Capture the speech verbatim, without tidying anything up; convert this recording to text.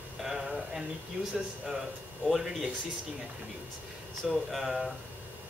Uh, and it uses uh, already existing attributes. So uh,